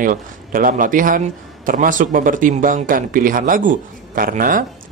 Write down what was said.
Dalam latihan termasuk mempertimbangkan pilihan lagu karena